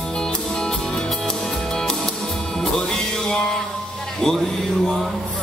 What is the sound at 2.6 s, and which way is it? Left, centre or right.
Music, centre.